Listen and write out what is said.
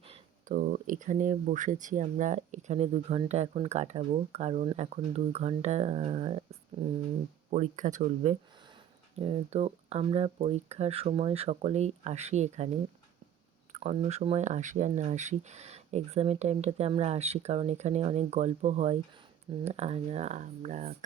তো এখানে বসেছি আমরা, এখানে 2 ঘন্টা এখন কাটাবো, কারণ এখন 2 ঘন্টা পরীক্ষা চলবে। তো আমরা পরীক্ষার সময় সকলেই আসি এখানে, অন্য সময় আসি আর না আসি, এক্সামের টাইমটাতে আমরা আসি, কারণ এখানে অনেক গল্প হয় আর আমরা।